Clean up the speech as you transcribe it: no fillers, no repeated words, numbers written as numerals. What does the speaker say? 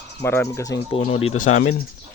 Marami kasing puno dito sa amin.